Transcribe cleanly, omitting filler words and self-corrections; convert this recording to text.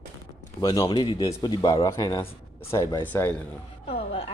But normally they just put the barra kind of side by side, you know. Oh, well,